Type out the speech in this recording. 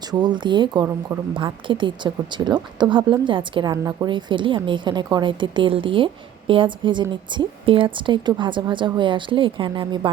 ঝোল দিয়ে গরম গরম ভাত খেতে ইচ্ছা করছিল, তো ভাবলাম যে আজকে রান্না করেই ফেলি। আমি এখানে কড়াইতে তেল দিয়ে পেঁয়াজ ভেজে নিচ্ছি। পেঁয়াজটা একটু ভাজা ভাজা হয়ে আসলে এখানে আমি